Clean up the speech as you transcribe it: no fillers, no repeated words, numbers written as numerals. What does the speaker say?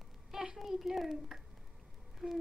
Echt niet leuk.